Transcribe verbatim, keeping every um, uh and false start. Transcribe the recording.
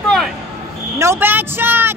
Right. No bad shots.